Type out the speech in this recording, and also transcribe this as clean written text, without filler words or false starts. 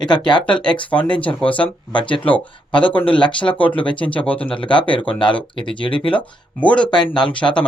ఇక capital expenditure కోసం బడ్జెట్లో 11 లక్షల కోట్లు వెచ్చించబోతున్నట్లుగా పేర్కొన్నారు. ఇది జీడిపిలో 3.4%